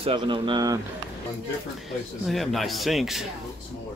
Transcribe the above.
709. They have nice sinks.